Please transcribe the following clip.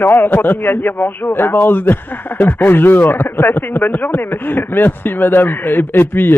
Non, on continue à dire bonjour. Eh ben, bonjour. Passez une bonne journée, monsieur. Merci, madame. Et puis,